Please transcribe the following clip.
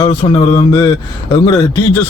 அவர் சொன்னவர் வந்து உங்களோட டீச்சர்ஸ்.